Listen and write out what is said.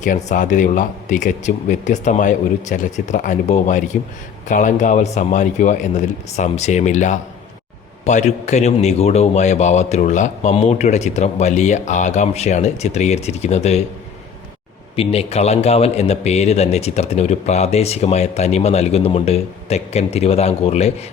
സാധ്യതയുള്ള തികച്ചും വ്യത്യസ്തമായ ഒരു ചലച്ചിത്ര അനുഭവമായിരിക്കും കളങ്കാവൽ സമ്മാനിക്കുക എന്നതിൽ സംശയമില്ല. പരുക്കനും നിഗൂഢവുമായ ഭാവത്തിലുള്ള മമ്മൂട്ടിയുടെ ചിത്രം വലിയ ആകാംക്ഷയാണ് ചിത്രീകരിച്ചിരിക്കുന്നത്. പിന്നെ കളങ്കാവൽ എന്ന പേര് തന്നെ ചിത്രത്തിന് ഒരു പ്രാദേശികമായ തനിമ നൽകുന്നുമുണ്ട്. തെക്കൻ തിരുവിതാംകൂറിലെ